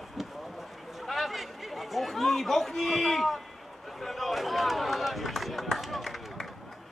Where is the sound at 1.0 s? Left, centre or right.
Centre.